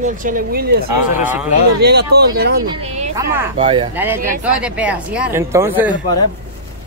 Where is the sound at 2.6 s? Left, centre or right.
Centre.